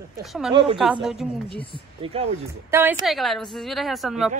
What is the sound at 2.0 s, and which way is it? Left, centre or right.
Speech, centre.